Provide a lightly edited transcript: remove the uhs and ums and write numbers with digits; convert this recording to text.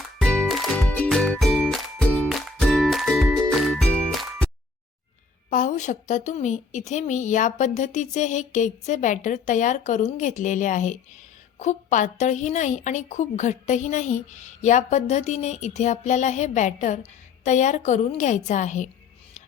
पाहू शकता तुम्ही, इथे मी या पद्धतीचे हे केकचे बॅटर तयार करून घेतलेले आहे. खूप पातळही नाही आणि खूप घट्टही नाही, या पद्धतीने इथे आपल्याला हे बॅटर तयार करून घ्यायचं आहे.